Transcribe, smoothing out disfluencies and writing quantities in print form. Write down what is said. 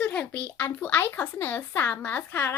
สุดแห่งปีอันฟูไอขอเสนอ 3 มาสคา